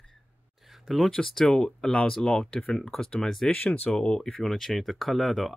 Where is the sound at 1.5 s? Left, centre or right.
Left.